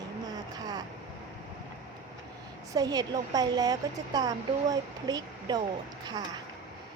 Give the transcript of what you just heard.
มาค่ะ ใส่เห็ดลงไปแล้วก็จะตามด้วยพริกโดดค่ะ